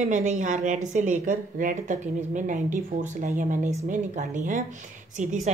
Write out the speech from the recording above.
मैंने यहाँ रेड से लेकर रेड तक इसमें 94 सिलाइयाँ मैंने इसमें निकाली हैं। सीधी।